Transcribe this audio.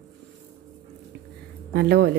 നല്ലപോലെ.